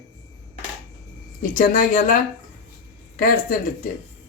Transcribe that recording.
ಈಗ ಚೆನ್ನಾಗಿ ಎಲ್ಲ ಕೈ ಆಡಿಸ್ತೇನೆ ರೀ.